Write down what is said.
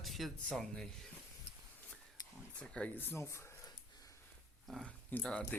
Zatwierdzony. Oj, czekaj, znów. A, nie da rady.